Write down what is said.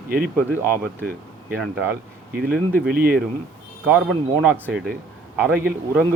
எரிப்பது ஆபத்து. ஏனென்றால் இதிலிருந்து வெளியேறும் கார்பன் மோனாக்சைடு அறையில்.